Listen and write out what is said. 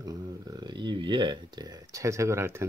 이 위에 이제 채색을 할 텐데.